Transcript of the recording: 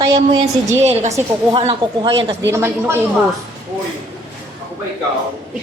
Kaya mo yan si GL kasi kukuha ng kukuha yan tapos di naman inuubos. Uy, ako ba ikaw?